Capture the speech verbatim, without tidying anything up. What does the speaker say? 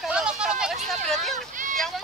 Kalau kamu berarti yang